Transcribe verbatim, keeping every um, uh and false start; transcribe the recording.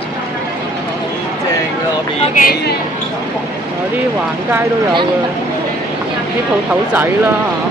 好正啊！ B B。有啲橫街都有嘅，啲鋪頭仔啦嚇。